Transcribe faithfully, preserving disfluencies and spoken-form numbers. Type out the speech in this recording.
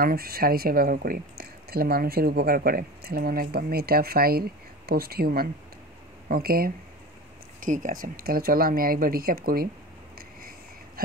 মানুষ সার হিসেবে ব্যবহার করি, তাহলে মানুষের উপকার করে। তাহলে মনে রাখবা মেটাফাইর পোস্ট হিউম্যান। ওকে, ঠিক আছে, তাহলে চলো আমি আরেকবার রিক্যাপ করি।